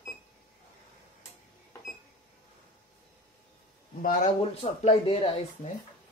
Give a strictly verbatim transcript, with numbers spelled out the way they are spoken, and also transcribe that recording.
बारह volt supply दे रहा है इसमें।